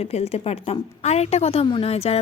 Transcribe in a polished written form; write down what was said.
ফেলতে পারতাম। আর একটা কথা মনে হয়, যারা